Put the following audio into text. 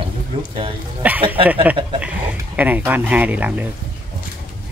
Vuốt vuốt chơi. Cái này có anh hai thì làm được.